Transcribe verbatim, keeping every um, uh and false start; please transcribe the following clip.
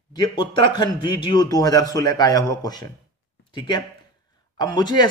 ये उत्तराखंड वीडियो दो हज़ार सोलह का आया हुआ क्वेश्चन, ठीक है। अब मुझे।